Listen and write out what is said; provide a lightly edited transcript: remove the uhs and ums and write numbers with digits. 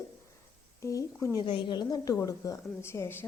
ഈ കുഞ്ഞു തൈകൾ നട്ടു കൊടുക്കുക. അതിന് ശേഷം.